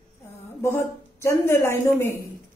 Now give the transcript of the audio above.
बहुत चंद लाइनों में ही।